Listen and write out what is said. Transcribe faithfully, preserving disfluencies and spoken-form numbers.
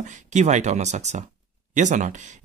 कि व्हाइट आउन सक्छ, यस not?